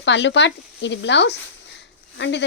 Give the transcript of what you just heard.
పళ్ళు పార్ట్, ఇది blouse. And ఇది.